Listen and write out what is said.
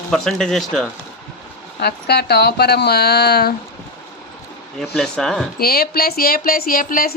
Percentage ಎಷ್ಟು? ಅಕ್ಕ topper ಅಮ್ಮ. A plus? A plus, A plus, A plus.